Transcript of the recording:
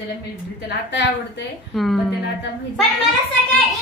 त्याला मिलिटरी, त्याला आता आवडतंय, पण त्याला आता माहित पण मला सगळं.